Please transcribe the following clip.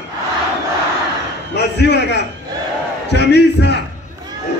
Maziwa ka Chamisa.